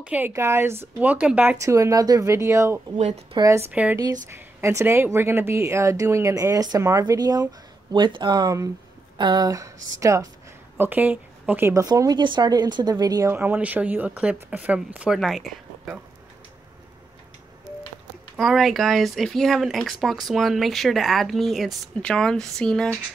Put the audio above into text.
Okay guys, welcome back to another video with Perez Parodies, and today we're going to be doing an ASMR video with stuff. Okay, before we get started into the video, I want to show you a clip from Fortnite. Alright guys, if you have an Xbox One, make sure to add me. It's John Cena.